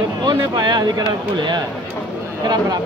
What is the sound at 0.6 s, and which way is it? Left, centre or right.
Speech, right.